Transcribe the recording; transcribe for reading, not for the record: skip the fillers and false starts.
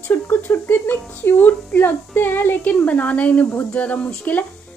छुटकू छुटकू इतने क्यूट लगते हैं, लेकिन बनाना इन्हें बहुत ज़्यादा मुश्किल है।